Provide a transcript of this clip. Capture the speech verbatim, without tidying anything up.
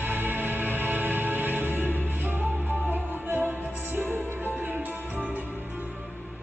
You can't go back to me.